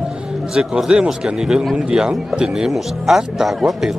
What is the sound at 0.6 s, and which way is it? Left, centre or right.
Speech, centre.